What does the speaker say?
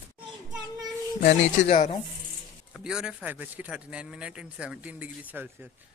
मैं नीचे जा रहा हूँ। अभी हो रहे 5:39 and 17 degree Celsius.